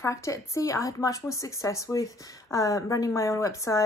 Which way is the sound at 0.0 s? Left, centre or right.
Left.